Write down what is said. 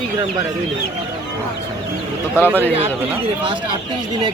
গ্রাম বাড়ে দৈনিক। আচ্ছা, তো তাড়াতাড়ি হয়ে যাবে না? ফার্স্ট 38 দিনে।